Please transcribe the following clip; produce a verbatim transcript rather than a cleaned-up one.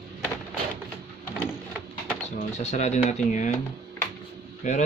So, isasarado natin yan. Pero